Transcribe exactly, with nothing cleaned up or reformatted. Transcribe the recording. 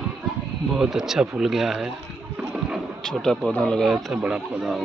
बहुत अच्छा फूल गया है। छोटा पौधा लगाया था, बड़ा पौधा।